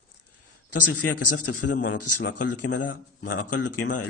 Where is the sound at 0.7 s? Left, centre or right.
Left.